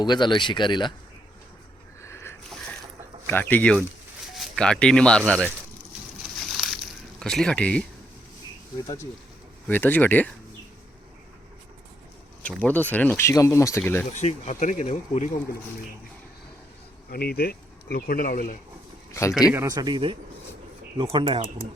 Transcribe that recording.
दोघंच आलोय शिकारीला, काठी घेऊन. काठीने मारणार आहे. कसली काठी आहे ही? वेताची. वेताची काठी आहे. जबरदस्त. अरे, नक्षीकाम पण मस्त केलंय. नक्षी हाताने केलं हो, कोरी काम केलं पूर्ण यामध्ये. आणि इथे लोखंड लावलेलं आहे. खालती. शिकारी करण्यासाठी इथे लोखंड आहे हा पूर्ण.